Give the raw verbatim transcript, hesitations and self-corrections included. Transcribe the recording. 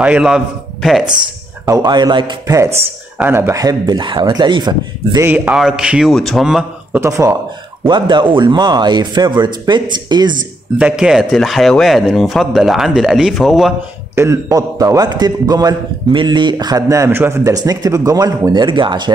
I love pets أو I like pets، أنا بحب الحيوانات الأليفة. They are cute، هم لطفاء. وأبدأ أقول my favorite pet is the cat، الحيوان المفضل عند الأليف هو القطة. واكتب جمل من اللي خدناها من شوية في الدرس. نكتب الجمل ونرجع عشان.